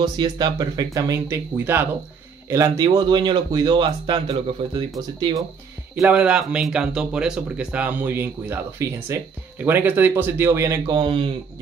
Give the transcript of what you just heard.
Sí está perfectamente cuidado. El antiguo dueño lo cuidó bastante lo que fue este dispositivo. Y la verdad me encantó por eso, porque estaba muy bien cuidado. Fíjense. Recuerden que este dispositivo viene con